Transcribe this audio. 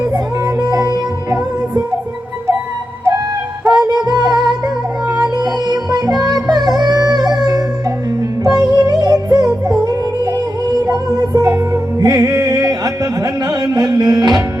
झालं माझ, अलगाद आली मनात, पहिलीच तरणी लाज. हे आता झनानल.